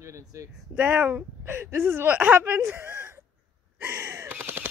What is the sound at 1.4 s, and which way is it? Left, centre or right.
Speech, right.